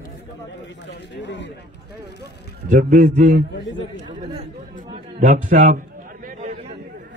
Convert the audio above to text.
Jagdish ji, doctor Saheb.